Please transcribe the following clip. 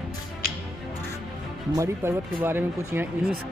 मरी पर्वत के बारे में कुछ यहाँ।